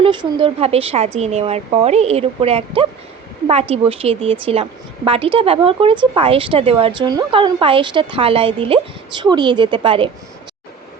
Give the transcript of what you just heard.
সুন্দরভাবে সাজিয়ে নেওয়ার পরে এর উপরে একটা বাটি বসিয়ে দিয়েছিলাম। বাটিটা ব্যবহার করেছি পায়েসটা দেওয়ার জন্য, কারণ পায়েসটা থালায় দিলে ছড়িয়ে যেতে পারে।